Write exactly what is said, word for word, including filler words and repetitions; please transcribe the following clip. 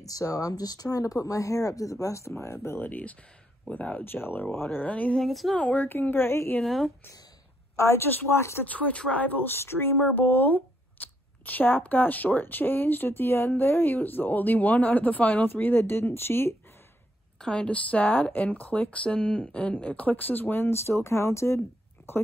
So I'm just trying to put my hair up to the best of my abilities without gel or water or anything. It's not working great, you know? I just watched the Twitch Rivals Streamer Bowl. Chap got shortchanged at the end there. He was the only one out of the final three that didn't cheat. Kind of sad. And Clix and, and Clix's win still counted.